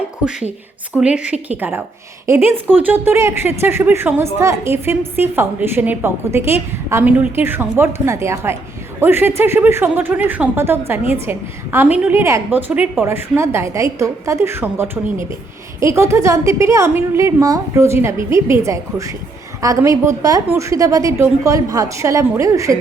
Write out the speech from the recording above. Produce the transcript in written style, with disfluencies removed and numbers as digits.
খুশি স্কুলের শিক্ষিকারাও। এদিন স্কুল চত্বরে এক স্বেচ্ছাসেবী সংস্থা এফএমসি ফাউন্ডেশনের পক্ষ থেকে আমিনুলকে সংবর্ধনা দেওয়া হয়। ওই স্বেচ্ছাসেবী সংগঠনের সম্পাদক জানিয়েছেন, আমিনুলের এক বছরের পড়াশোনার দায় দায়িত্ব তাদের সংগঠনই নেবে। এই কথা জানতে পেরে আমিনুলের মা রোজিনা বিবি বেজায় খুশি। আগামী বুধবার মুর্শিদাবাদের ডোমকল ভাতশালা মোড়ে ওই।